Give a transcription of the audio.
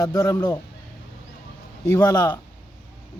ఆధ్వర్యంలో ఇవాళ.